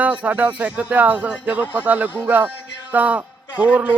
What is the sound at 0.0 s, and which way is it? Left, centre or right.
A man's voice, right.